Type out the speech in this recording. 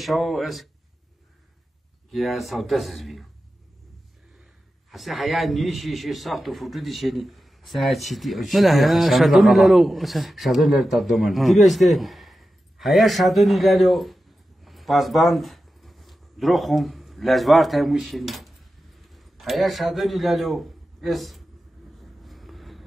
شاو اس کیہ ساؤ تیسس بیرو۔ ہسے ہیہ نیشی شیر سختو فوٹو دی شینی۔ ہسے ہیہ چھیتی۔ ملا ہیہ ݰادونی لالو، اچھا۔ ݰادونی لالو تت دومان۔ دی بہچیتے ہیہ ݰادونی لالو پاسبند، دروخوم، لاجوارد ہیہ موش شینی۔ ہیہ ݰادونی لالو ایس۔